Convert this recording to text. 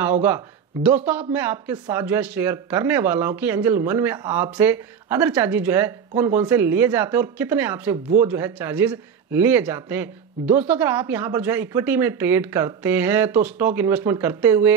होगा। दोस्तों अब मैं आपके साथ जो है शेयर करने वाला हूं कि एंजल वन में आपसे अदर चार्जेस जो है कौन कौन से लिए जाते हैं और कितने आपसे वो जो है चार्जेस लिए जाते हैं। दोस्तों अगर आप यहां पर जो है इक्विटी में ट्रेड करते हैं तो स्टॉक इन्वेस्टमेंट करते हुए।